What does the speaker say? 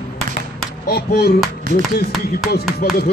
Opór brytyjskich i polskich spadochronistów.